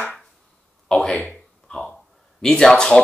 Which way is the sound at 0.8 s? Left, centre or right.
Centre.